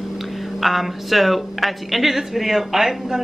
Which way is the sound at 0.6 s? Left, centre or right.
Centre.